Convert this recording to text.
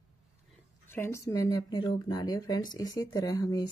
Friends मैंने अपनी रो बना लिया। फ्रेंड्स इसी तरह हमें।